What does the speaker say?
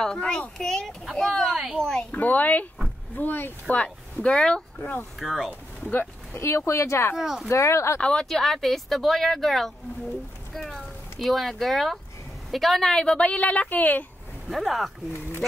I think A boy. It's a boy. Boy? Boy. What? Girl? Girl. Girl. Girl. You, Kuya Jack? Girl. Girl? How about you, ate? Is the boy or girl? Girl. You want a girl? Ikaw, Nay, babae, lalaki? Lalaki.